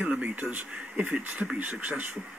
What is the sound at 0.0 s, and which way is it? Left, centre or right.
Speech, right.